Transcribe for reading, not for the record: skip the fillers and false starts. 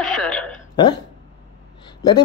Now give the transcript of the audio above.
Sir. Huh? Let him.